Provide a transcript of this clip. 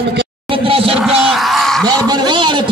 1500 روپيا مهرباني.